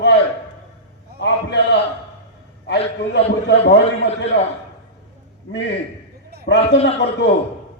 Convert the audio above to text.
आपल्याला आई तुळजापूरच्या भवानी मातेला मी प्रार्थना करतो.